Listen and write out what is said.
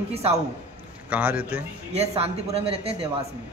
की साहू। कहाँ रहते हैं? ये शांतिपुरा में रहते हैं, देवास में।